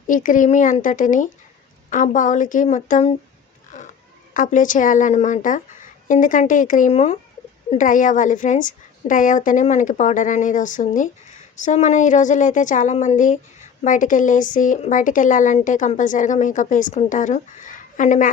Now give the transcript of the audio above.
ఈ క్రీమీ అంతటిని ఆ బౌల్కి మొత్తం అప్లై చేయాలన్నమాట. ఎందుకంటే ఈ క్రీము డ్రై అవ్వాలి ఫ్రెండ్స్. డ్రై అవుతేనే మనకి పౌడర్ అనేది వస్తుంది. సో మనం ఈ రోజుల్లో అయితే చాలామంది బయటకు వెళ్ళాలంటే కంపల్సరీగా మేకప్ వేసుకుంటారు. అండ్.